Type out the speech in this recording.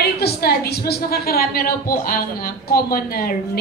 To studies, mas nakakarami raw po ang common na.